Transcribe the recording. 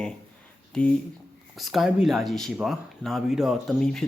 ဒီ Sky Villa ကြီးရှိပါလာပြီးတော့သမီးဖြစ်။